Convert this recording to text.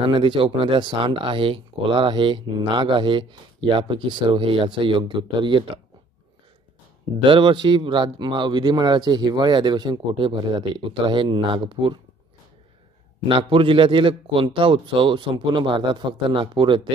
नदीच्या उपनद्या सांड आहे, कोलार आहे, नाग आहे, यापैकी सर्व हे याचं योग्य उत्तर येतं. दरवर्षी विधिमंडळाचे हिवाळी अधिवेशन कोठे भरले जाते? उत्तर आहे नागपूर. नागपूर जिल्ह्यातील कोणता उत्सव संपूर्ण भारतात फक्त नागपूर येथे?